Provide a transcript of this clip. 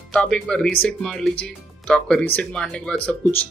तो आप एक बार रीसेट मार लीजिए। तो आपका रीसेट मारने के बाद सब कुछ